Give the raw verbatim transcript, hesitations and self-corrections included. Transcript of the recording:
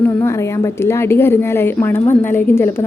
എന്നൊന്നും അറിയാൻ പറ്റില്ല. അടി കരിഞ്ഞാലായി മണം വന്നാലായിരിക്കും ചിലപ്പോൾ.